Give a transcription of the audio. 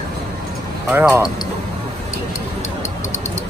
还好。